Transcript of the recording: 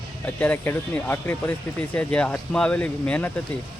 અત્યારે ખેડૂતની આકરી પરિસ્થિતિ છે. જે હાથમાં આવેલી મહેનત હતી.